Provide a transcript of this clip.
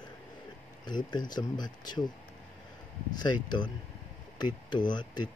หรือเป็นสมบัติโชค ใส่ตน ติดตัวติด